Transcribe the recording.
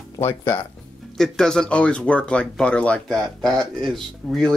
Like that. It doesn't always work like butter like that. That is really